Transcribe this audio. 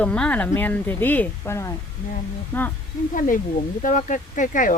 มมาละแม่นเถอะดิป้าน้อย แม่นอยู่ เนาะ ยังท่านได้บวมอยู่แต่ว่าใกล้ๆ